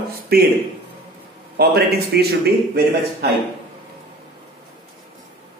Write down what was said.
Speed. Operating speed should be very much high.